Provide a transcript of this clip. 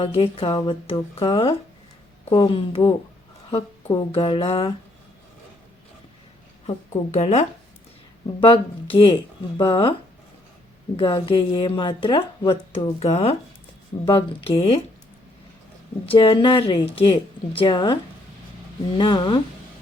ಗೆ ಕಾವತ್ತು ಕ, ಕೊಂಬು, ಹಕ್ಕುಗಳ, ಹಕ್ಕುಗಳ ಬಗ್ಗೆ, ಬ ಗಗೆ ಎ ಮಾತ್ರ ಒತ್ತು ಗ, ಬಗ್ಗೆ, ಜನರಿಗೆ, ಜ ನ.